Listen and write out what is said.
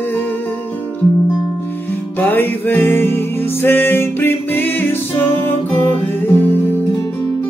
Pai, vem sempre me socorrer.